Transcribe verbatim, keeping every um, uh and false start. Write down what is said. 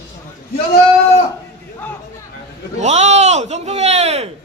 미안하! 와우! 정성해!